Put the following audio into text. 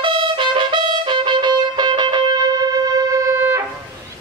(no speech)